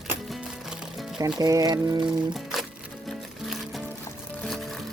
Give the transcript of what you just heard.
แทนแทน